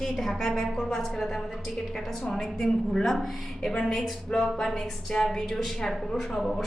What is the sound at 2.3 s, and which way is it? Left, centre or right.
A woman's voice, centre.